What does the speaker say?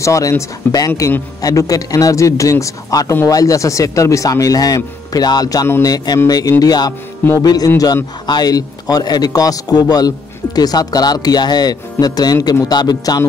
Insurance, banking, educate, energy drinks, automobile जैसे sector भी शामिल हैं। फिलहाल चानू ने MA India, Mobil engine oil और एडिकॉस ग्लोबल के साथ करार किया है। नेत्रहीन के मुताबिक चानू।